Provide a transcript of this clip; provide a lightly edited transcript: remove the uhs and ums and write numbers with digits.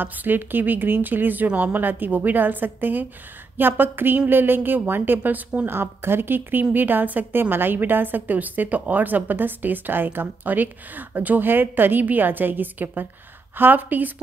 आप स्लिट की भी ग्रीन चिलीज़ जो नॉर्मल आती है वो भी डाल सकते हैं। यहाँ पर क्रीम ले लेंगे 1 टेबलस्पून। आप घर की क्रीम भी डाल सकते हैं, मलाई भी डाल सकते हैं, उससे तो और ज़बरदस्त टेस्ट आएगा और एक जो है तरी भी आ जाएगी इसके ऊपर। Half teaspoon.